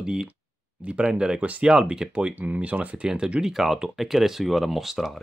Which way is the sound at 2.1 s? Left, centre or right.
Right.